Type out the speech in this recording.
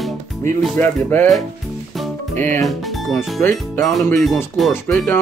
Immediately grab your bag and going straight down the middle. You're going to score straight down.